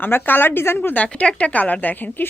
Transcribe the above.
আমরা কালার ডিজাইনগুলো দেখ, এটা একটা কালার দেখেন কি।